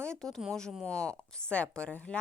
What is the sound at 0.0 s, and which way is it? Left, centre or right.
A woman's voice, centre.